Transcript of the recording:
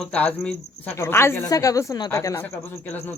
आज मी सकाळपासून आज केलाच नाही. आज मी सकाळपासून नव्हता केला. सकाळपासून केलाच नव्हता.